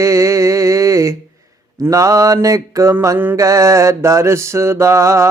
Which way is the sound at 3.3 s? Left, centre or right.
Right.